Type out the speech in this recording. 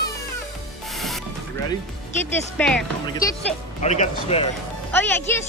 You ready? Get the spare. I'm gonna get I already got the spare. Oh yeah, get a